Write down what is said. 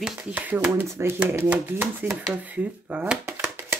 Wichtig für uns, welche Energien sind verfügbar.